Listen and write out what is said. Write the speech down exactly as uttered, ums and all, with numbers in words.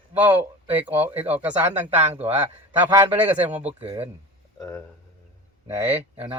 เว้าเอกออกเอกออกสารต่างๆ ตัว ถ้าผ่านไปเลยก็แสดงว่าบ่เกิน เออ ไหนแนวนั้น.